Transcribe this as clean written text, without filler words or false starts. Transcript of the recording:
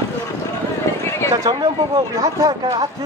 자, 정면 보고 우리 하트 할까요? 하트?